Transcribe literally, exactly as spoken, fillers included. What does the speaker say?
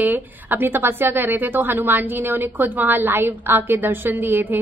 अपनी तपस्या कर रहे थे, तो हनुमान जी ने उन्हें खुद वहां लाइव आके दर्शन दिए थे।